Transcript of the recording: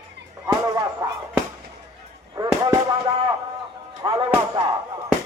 ভালোবাসা, শেকলে বাঁধা ভালোবাসা।